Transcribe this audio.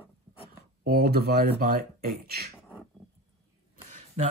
all divided by h. Now,